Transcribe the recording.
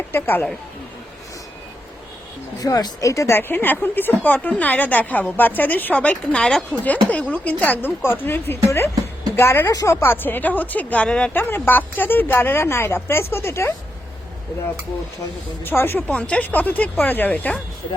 একটা colour. Viewers, এটা দেখেন, এখন কিছু কটন নায়রা দেখাবো। বাচ্চাদের সবাই নায়রা খুঁজেন, তো এগুলো কিন্তু একদম কটনের ভিতরে গারারা সব পাচ্ছেন। এটা হচ্ছে গারারাটা, মানে বাচ্চাদের গারারা নায়রা। প্রাইস কত এটা? এটা আপু 650। 650। কত থেকে পরা যাবে এটা? এটা?